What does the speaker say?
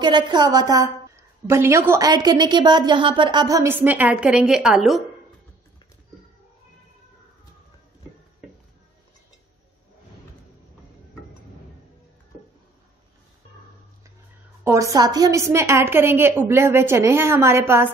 के रखा हुआ था। भल्लियों को ऐड करने के बाद यहाँ पर अब हम इसमें ऐड करेंगे आलू। और साथ ही हम इसमें ऐड करेंगे उबले हुए चने हैं हमारे पास।